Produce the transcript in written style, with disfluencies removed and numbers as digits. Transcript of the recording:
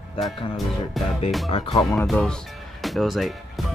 That kind of lizard, that big. I caught one of those. It was like